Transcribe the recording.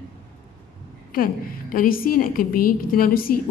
Kan? Dari C nak ke B, kita lalu C.